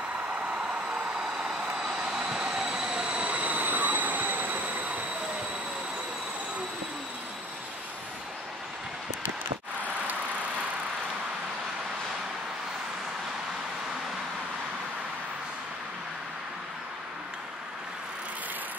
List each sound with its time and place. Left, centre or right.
0.6 s vehicle: right
1.5 s vehicle: centre
1.9 s train: right